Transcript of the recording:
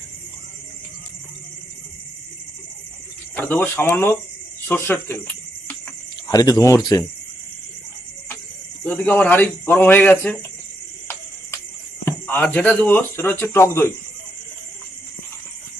আর দেবো সামান্য সর্ষের তেল। হাঁড়িতে ধোঁয়া উঠছে। তো এদিকে আমার হাঁড়ি গরম হয়ে গেছে। আর যেটা দেবো সেটা হচ্ছে টক দই।